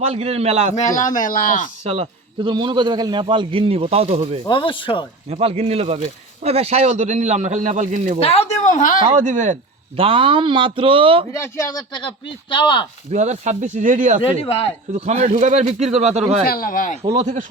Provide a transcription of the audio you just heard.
নেপাল গিরের মেলা আজকে। মেলা মেলা। মাশাআল্লাহ। কিন্তু মনে করতে খালি নেপাল গির নিবো, তাও তো হবে। অবশ্যই। নেপাল গির নিলে পাবে। ওই ভাই সাইওয়াল তো নিলাম না, খালি নেপাল গির নেবো। তাও দেবো ভাই। তাও দিবেন। দাম মাত্র 82,000 টাকা পিস চাওয়া। 2026 রেডি আছে। রেডি ভাই। শুধু খামারে ঢুকাবে আর বিক্রি করবে তোর ভাই। ইনশাআল্লাহ ভাই। 16 থেকে।